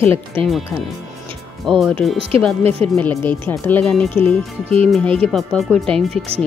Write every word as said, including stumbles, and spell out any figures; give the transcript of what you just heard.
लगते हैं मखाने। और उसके बाद में फिर मैं लग गई थी आटा लगाने के लिए, क्योंकि मिहाई के पापा कोई टाइम फिक्स नहीं।